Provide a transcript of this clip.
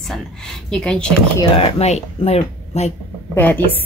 And you can check here, my bed is